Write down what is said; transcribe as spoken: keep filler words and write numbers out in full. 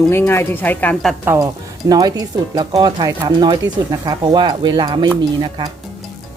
ง่ายๆที่ใช้การตัดต่อน้อยที่สุด แล้วก็ถ่ายทำน้อยที่สุดนะคะ เพราะว่าเวลาไม่มีนะคะ